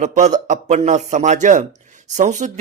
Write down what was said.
ಹಡಪದ್ ಅಪ್ಪಣ್ಣ ಸಮಾಜ ಸಂಸದ್.